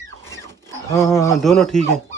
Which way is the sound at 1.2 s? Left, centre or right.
Centre.